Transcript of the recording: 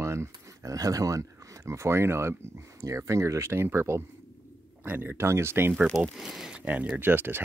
One and another one, and before you know it, your fingers are stained purple, and your tongue is stained purple, and you're just as